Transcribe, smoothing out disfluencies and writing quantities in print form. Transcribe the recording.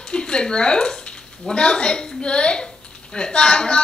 Is it gross? No, What is it? It's good. Is it sour?